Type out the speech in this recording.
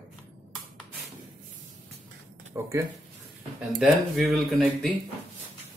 Okay, and then we will connect the